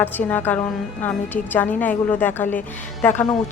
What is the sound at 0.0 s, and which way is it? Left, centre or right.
A woman's voice, centre.